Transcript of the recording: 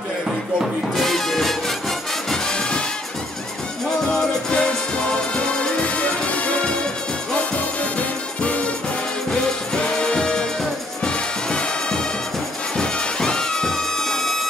Ken ik ook niet tegen. Maar naar de kerst ga ik leven, want dan begint voor mij het feest.